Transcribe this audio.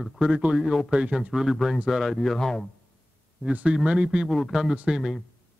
With critically ill patients really brings that idea home. You see, many people who come to see me